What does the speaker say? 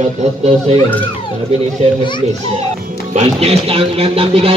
Shout out daw sa'yo, sabi ni Sir Hagmis. Manchester, ang gandang bigay.